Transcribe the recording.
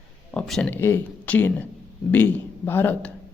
Option A चीन, बी भारत.